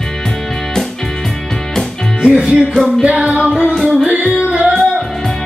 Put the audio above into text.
If you come down to the river.